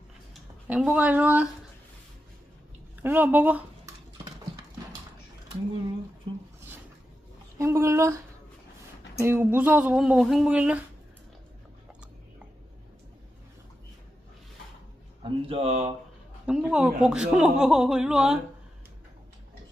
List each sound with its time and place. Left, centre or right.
0.7 s speech: centre
3.0 s speech: centre
7.6 s speech: centre
15.2 s speech: right
16.5 s speech: centre